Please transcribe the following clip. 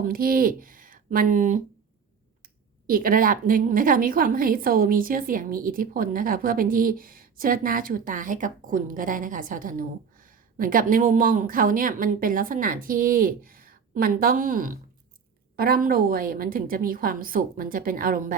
ที่ มัน อีกระดับหนึ่งนะคะ มีความไฮโซ มีชื่อเสียง มีอิทธิพลนะคะ เพื่อเป็นที่เชิดหน้าชูตาให้กับคุณก็ได้นะคะ ชาวธนู เหมือนกับในมุมมองของเขาเนี่ยมันเป็นลักษณะที่ มันต้อง ร่ำรวย มันถึงจะมีความสุข มันจะเป็นอารมณ์แบบ